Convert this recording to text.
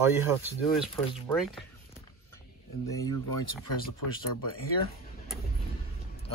All you have to do is press the brake, and then you're going to press the push start button here.